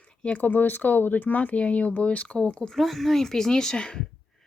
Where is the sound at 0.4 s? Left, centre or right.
Left.